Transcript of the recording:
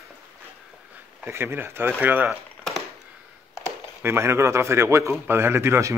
Es que mira, está despegada. Me imagino que la otra sería hueco para dejarle tiro a la chimenea.